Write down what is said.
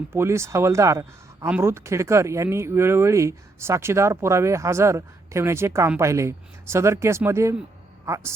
Police हवालदार अमृत खेडकर यांनी वेळोवेळी साक्षीदार पुरावे हजर ठेवण्याचे काम पाहिले. सदर केसमध्ये.